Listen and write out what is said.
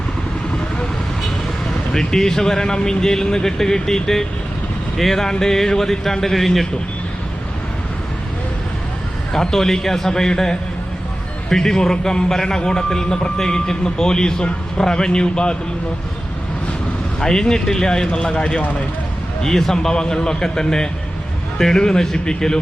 British ഭരണം ഇന്ത്യയിൽ നിന്ന് കെട്ടുകെട്ടിയിട്ട് ഏതാണ്ട് 7 പതിറ്റാണ്ട് കഴിഞ്ഞിട്ടും കാത്തോലിക്ക സഭയുടെ പിടിമുറുക്കം ഭരണകൂടത്തിൽ നിന്ന്, പ്രത്യേകിച്ചിരുന്ന് പോലീസും റവന്യൂ വിഭാഗത്തിൽ നിന്നും അയഞ്ഞിട്ടില്ല എന്നുള്ള കാര്യമാണ് ഈ സംഭവങ്ങളിലൊക്കെ തന്നെ തെളിവ് നശിപ്പിക്കലും.